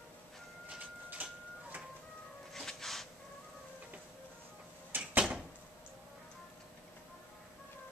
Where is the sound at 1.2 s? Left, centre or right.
Right.